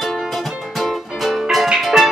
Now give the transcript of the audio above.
(no speech)